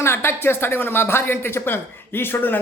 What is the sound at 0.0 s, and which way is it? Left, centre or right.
Speech, left.